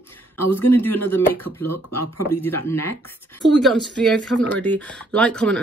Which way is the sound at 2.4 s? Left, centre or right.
Centre.